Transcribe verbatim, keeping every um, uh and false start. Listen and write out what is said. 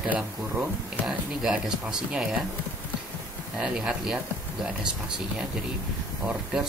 Dalam kurung ya, ini nggak ada spasinya ya. Ya, lihat-lihat nggak ada spasinya. Jadi order.